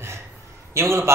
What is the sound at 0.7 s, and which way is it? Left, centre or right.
Speech, right.